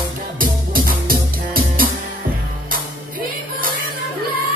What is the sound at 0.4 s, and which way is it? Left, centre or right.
Music, right.